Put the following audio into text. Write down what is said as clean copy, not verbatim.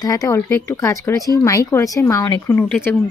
হাতে অল্প একটু কাজ করেছি, মাই করেছে, মা অনেকক্ষণ উঠেছে ঘুম।